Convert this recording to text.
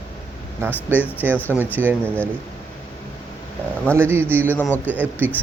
Last day ചെയ്യാൻ ശ്രമിച്ചു കഴിഞ്ഞ് കഴിഞ്ഞാൽ നല്ല രീതിയിൽ നമുക്ക് എപ്പിക്സ്.